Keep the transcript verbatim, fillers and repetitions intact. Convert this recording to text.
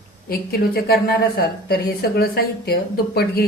एक किलोचे करणार असाल तर हे सगळं साहित्य दुप्पट घ्यायचं.